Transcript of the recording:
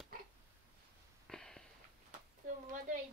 So what do I